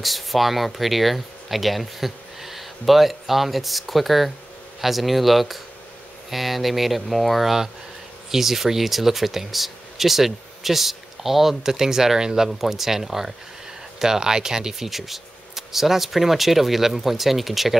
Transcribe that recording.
Looks far more prettier again, but it's quicker, has a new look, and they made it more easy for you to look for things. Just all the things that are in 11.10 are the eye candy features. So that's pretty much it of 11.10. You can check it